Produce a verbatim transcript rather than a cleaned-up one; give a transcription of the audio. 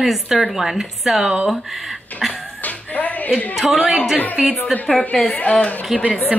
His third one, so it totally defeats the purpose of keeping it simple.